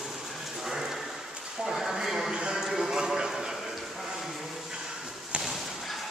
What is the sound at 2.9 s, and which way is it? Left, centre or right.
Clip-clop, centre.